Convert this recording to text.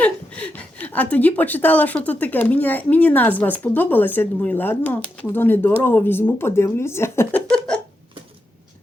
А тоді почитала, що то таке. Мені назва сподобалася. Я думаю, ладно, воно недорого, візьму, подивлюся.